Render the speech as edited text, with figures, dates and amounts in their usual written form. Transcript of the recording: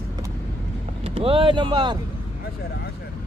ওই নাম্বার। 10 10.